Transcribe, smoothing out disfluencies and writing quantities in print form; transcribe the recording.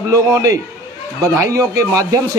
लोगों ने बधाइयों के माध्यम से।